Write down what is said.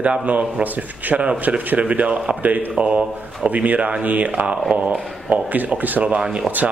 Nedávno, vlastně včera nebo předevčerem vydal update o vymírání a o okyselování oceánu.